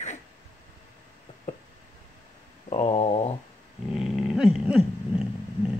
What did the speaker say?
Oh.